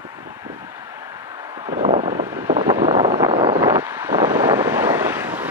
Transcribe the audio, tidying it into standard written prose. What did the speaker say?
(no speech)